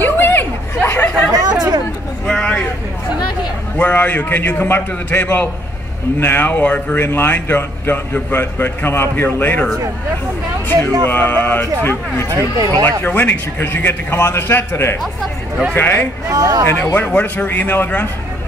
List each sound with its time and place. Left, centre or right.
0.0 s a sound: left
1.4 s a sound: right
2.2 s a sound: centre
3.7 s speech: left
11.1 s a man's voice: left
12.3 s speech: right
12.8 s a man's voice: left
16.3 s speech: right
16.7 s speech: left